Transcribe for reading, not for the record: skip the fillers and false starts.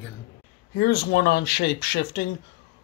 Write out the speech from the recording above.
Here's one on shape-shifting.